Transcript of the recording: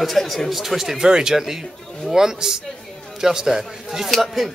Take this and just twist it very gently once, just there. Did you feel that pinch?